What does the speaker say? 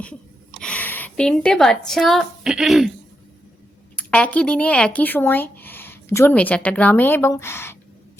তিনটে বাচ্চা একই দিনে একই সময় জন্মেছে একটা গ্রামে এবং।